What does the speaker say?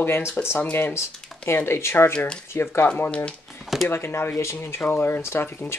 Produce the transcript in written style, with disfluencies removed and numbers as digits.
Games, but some games, and a charger. If you have got more than, if you have like a navigation controller and stuff, you can.